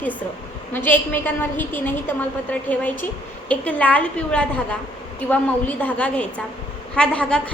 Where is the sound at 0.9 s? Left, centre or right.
Centre.